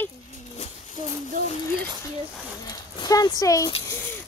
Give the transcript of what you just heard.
Dom, dom, yes. Fancy.